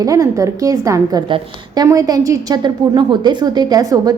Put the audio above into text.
गेल्यानंतर केस दान करतात. त्यामुळे त्यांची इच्छा तर पूर्ण होतेच होते, त्यासोबत.